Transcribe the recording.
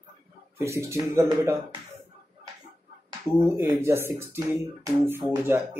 फिर 16 की कर लो बेटा, 2 8 जा 16, 2 4 जा।